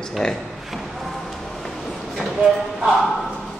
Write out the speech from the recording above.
Xe.